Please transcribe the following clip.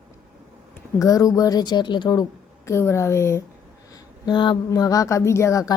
ઘર ઉભા છે એટલે થોડુંક કેવરાવે. ના, મારા કાકા, બીજા કાકા.